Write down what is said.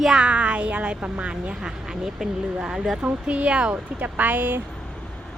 ยายอะไรประมาณเนี้ยค่ะ อันนี้เป็นเรือท่องเที่ยวที่จะไป